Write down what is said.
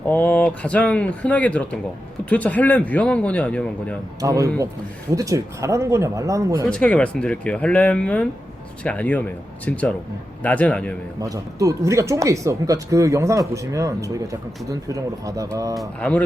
가장 흔하게 들었던 거. 도대체 할렘 위험한 거냐 안 위험한 거냐? 아, 뭐 도대체 가라는 거냐 말라는 거냐. 솔직하게 말씀드릴게요. 할렘은 솔직히 안 위험해요. 진짜로. 낮엔 안 위험해요. 맞아. 또 우리가 쫀 게 있어. 그러니까 그 영상을 보시면 저희가 약간 굳은 표정으로 가다가 아무래도.